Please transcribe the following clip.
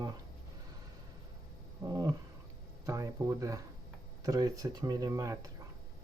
Ну, та й буде 30 мм.